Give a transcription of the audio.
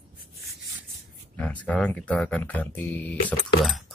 Nah, sekarang kita akan ganti sebuah.